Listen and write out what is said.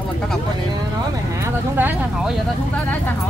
Nói mày hạ tao xuống đá xã hội, giờ tao xuống tới đá xã hội.